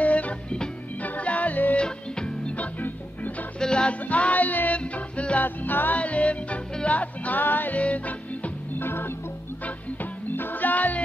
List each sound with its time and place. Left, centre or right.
0.0 s music: left
1.8 s music: centre
3.5 s music: centre
4.1 s music: left
5.9 s music: left
8.7 s organ: left
10.3 s music: left